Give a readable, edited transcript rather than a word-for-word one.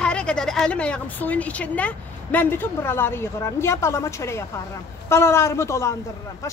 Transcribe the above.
Səhərə qədər əlim ayağım suyun içində, mən bütün buraları yığıram. Niyə balama çörək aparıram? Balalarımı dolandırıram.